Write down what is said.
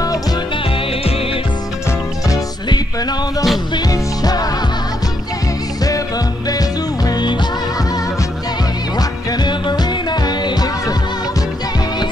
Nights, sleeping on the beach, 7 days a week, rocking every night.